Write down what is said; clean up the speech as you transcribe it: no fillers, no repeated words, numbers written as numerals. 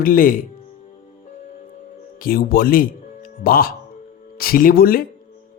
কেউ বলে বাহ ছেলে বলে।